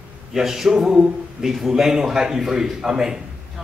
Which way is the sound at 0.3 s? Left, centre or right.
Centre.